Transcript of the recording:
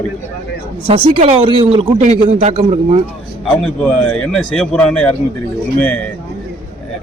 சசிகலா அவர்கள் உங்கள் கூட்டணிக்கு எதுவும் தாக்கம் இருக்குமா? அவங்க இப்போ என்ன செய்ய போறாங்கன்னு யாருக்குமே தெரியல, ஒன்றுமே.